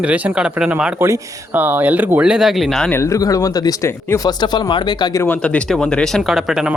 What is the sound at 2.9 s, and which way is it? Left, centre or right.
Speech, left.